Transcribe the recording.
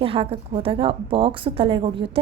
ಹಾಕಕ್ಕೆ ಹೋದಾಗ ಬಾಕ್ಸು ತಲೆಗೆ ಹೊಡೆಯುತ್ತೆ.